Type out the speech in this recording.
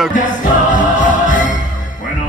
Bueno.